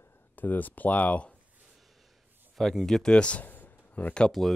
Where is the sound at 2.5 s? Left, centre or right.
Centre; by 3.5 s left.